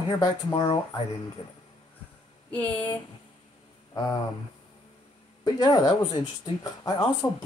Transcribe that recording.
Hear back tomorrow. I didn't get it. Yeah. But yeah, that was interesting. I also